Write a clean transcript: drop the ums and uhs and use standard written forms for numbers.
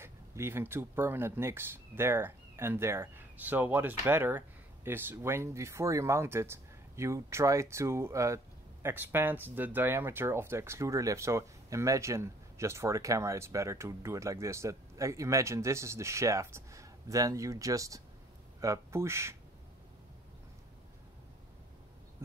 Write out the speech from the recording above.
Leaving two permanent nicks there and there. So what is better is when before you mount it, you try to expand the diameter of the excluder lip. So imagine, just for the camera it's better to do it like this, that imagine this is the shaft, then you just push.